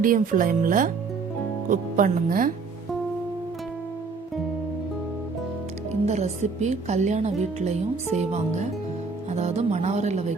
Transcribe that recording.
Medium ஃப்ளேமில் cook பண்ணுங்க. இந்த ரெசிபி கல்யாண வீட்லேயும் செய்வாங்க. அதாவது மணவரையில்.